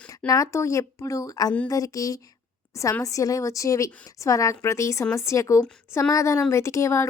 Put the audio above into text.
నాతో ఎప్పుడు అందరికీ సమస్యలే వచ్చేవి. స్వరాగ్ ప్రతి సమస్యకు సమాధానం వెతికేవాడు.